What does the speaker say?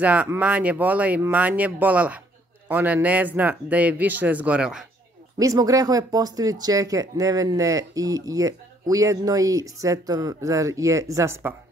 Za manje vola i manje bolela. Ona ne zna da je više zgorela. Mi smo grehove postavili ćerke nevene i ujedno i Svetozar je zaspao.